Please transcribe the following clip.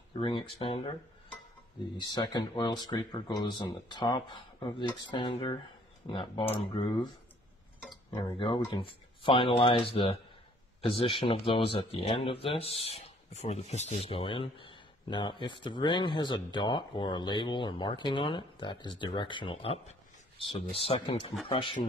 The ring expander. The second oil scraper goes on the top of the expander in that bottom groove. There we go. We can finalize the position of those at the end of this before the pistons go in. Now, if the ring has a dot or a label or marking on it, that is directional up. So the second compression